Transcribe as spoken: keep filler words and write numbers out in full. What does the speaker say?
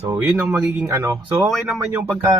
So, yun ang magiging ano. So, okay naman yung pagka